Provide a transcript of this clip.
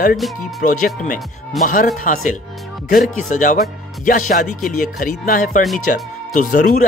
Turnkey project में महारत हासिल। घर की सजावट या शादी के लिए खरीदना है फर्नीचर तो जरूर।